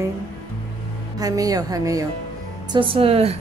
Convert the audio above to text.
还没有，还没有，这是。